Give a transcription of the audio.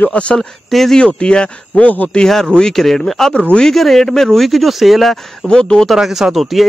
जो असल तेज़ी होती है वो होती है रुई के रेट में। अब रुई के रेट में रुई की जो सेल है वो दो तरह के साथ होती है।